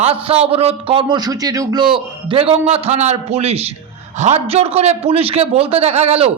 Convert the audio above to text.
রাস্তা অবরোধ কর্মসূচি রুখল দেগঙ্গা থানার পুলিশ। হাত জোড় করে পুলিশকে বলতে দেখা গেল।